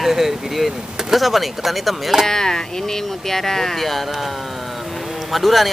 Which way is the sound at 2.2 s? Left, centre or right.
Centre.